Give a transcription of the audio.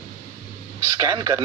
Scan करने।